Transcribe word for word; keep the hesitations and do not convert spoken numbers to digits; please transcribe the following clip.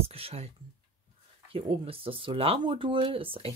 Ausgeschalten. Hier oben ist das Solarmodul, ist echt.